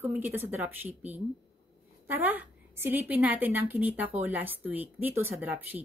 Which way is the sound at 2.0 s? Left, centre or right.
Centre.